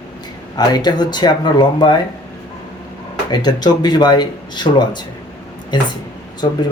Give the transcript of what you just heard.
আর এটা হচ্ছে আপনার লম্বায় এটা 24 বাই 16 আছে ইঞ্চি, 24।